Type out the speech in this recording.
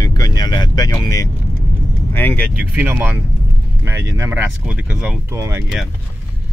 Könnyen lehet benyomni, engedjük finoman, megy, nem rázkódik az autó, meg ilyen.